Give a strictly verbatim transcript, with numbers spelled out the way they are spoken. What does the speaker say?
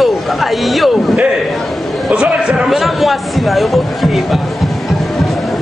Kaka yo. Eh, ozolakisa na Yo na mwasi na yo, bokeba.